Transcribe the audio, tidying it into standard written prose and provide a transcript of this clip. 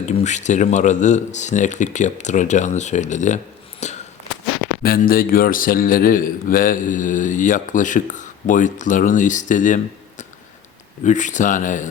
Müşterim aradı, sineklik yaptıracağını söyledi. Ben de görselleri ve yaklaşık boyutlarını istedim. 3 tane.